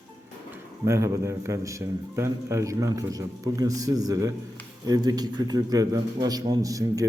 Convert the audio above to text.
Merhaba değerli kardeşlerim, ben Ercüment Hoca. Bugün sizlere evdeki kötülüklerden ulaşmanız için